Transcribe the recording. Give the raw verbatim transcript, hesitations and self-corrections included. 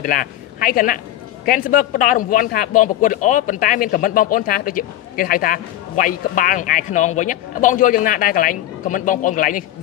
ដុល្លារ ហើយគណៈ Ganzberg ផ្ដល់រង្វាន់ថាបងប្រកួតល្អ ប៉ុន្តែមានខមមិនបងប្អូនថាដូចជាគេហៅថាវាយក្បាលនឹងឯខ្នងវិញ បងយល់យ៉ាងណាដែរកន្លែងខមមិនបងប្អូនកន្លែងនេះ?